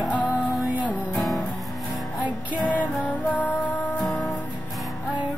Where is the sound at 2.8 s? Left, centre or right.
Left.